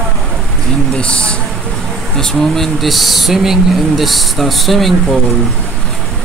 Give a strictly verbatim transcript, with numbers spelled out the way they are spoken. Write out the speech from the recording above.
In this this moment is swimming in this the swimming pool.